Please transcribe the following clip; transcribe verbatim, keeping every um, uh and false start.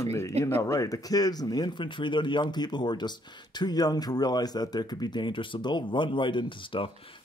Me, you know, right. The kids and the infantry, they're the young people who are just too young to realize that there could be danger, so they'll run right into stuff.